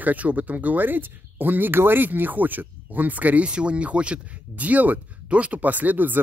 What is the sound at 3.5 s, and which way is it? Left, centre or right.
Speech, right.